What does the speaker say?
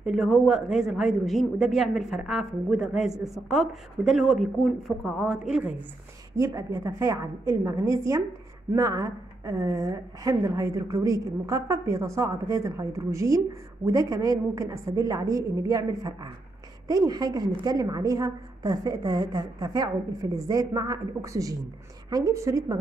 اللي هو غاز الهيدروجين، وده بيعمل فرقعة في وجود غاز الثقاب، وده اللي هو بيكون فقاعات الغاز. يبقى بيتفاعل المغنيسيوم مع حمض الهيدروكلوريك المخفف، بيتصاعد غاز الهيدروجين، وده كمان ممكن استدل عليه ان بيعمل فرقعة. تاني حاجة هنتكلم عليها تفاعل الفلزات مع الأكسجين. هنجيب شريط.